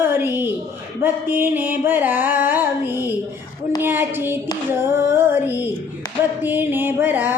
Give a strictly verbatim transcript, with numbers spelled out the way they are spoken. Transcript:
भक्तीने भरावी, पुण्याची तिजोरी भक्तीने भरा.